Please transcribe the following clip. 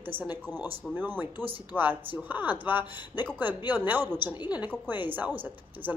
Sa nekom osobom, imamo i tu situaciju. Ha, dva, neko ko je bio neodlučan ili neko ko je i zauzet za